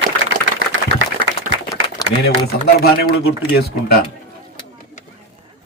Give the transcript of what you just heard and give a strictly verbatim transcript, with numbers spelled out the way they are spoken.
నేను ఒక సందర్భాన్ని కూడా గుర్తు చేసుకుంటాను.